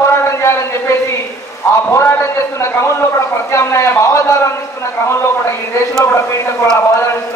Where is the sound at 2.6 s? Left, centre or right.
Left.